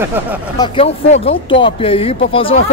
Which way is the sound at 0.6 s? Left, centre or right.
Centre.